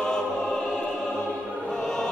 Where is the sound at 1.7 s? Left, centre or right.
Centre.